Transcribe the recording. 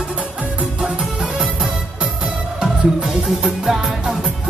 สุขใจเธอกันได้